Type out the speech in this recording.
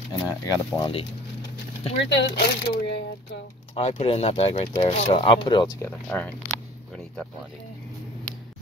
And I got a blondie. Where'd the other jewelry I had go? I put it in that bag right there, so I'll put it all together. All right. I'm going to eat that blondie. Okay.